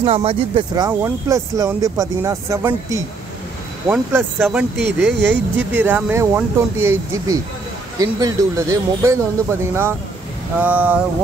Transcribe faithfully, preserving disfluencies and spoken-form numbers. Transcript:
நான் மஜித் பேசுகிறேன். ஒன் ப்ளஸில் வந்து பார்த்தீங்கன்னா seventy one plus seventy இது eight G B RAM, one twenty eight G B inbuilt உள்ளது. மொபைல் வந்து பார்த்தீங்கன்னா.